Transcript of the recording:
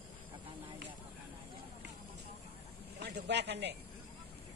पता नहीं। पता नहीं। ढुकबा खाने।